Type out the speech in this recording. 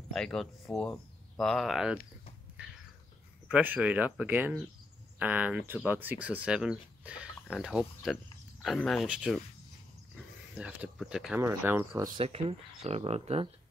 I got 4 bar. I'll pressure it up again and to about 6 or 7 and hope that I manage to. I have to put the camera down for a second, sorry about that.